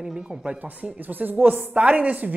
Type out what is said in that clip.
Bem completo. Então assim, se vocês gostarem desse vídeo,